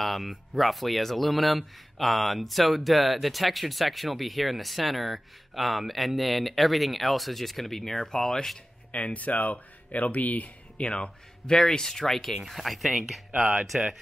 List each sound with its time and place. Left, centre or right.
0.0 s speech: centre
8.9 s speech: left
10.9 s speech: centre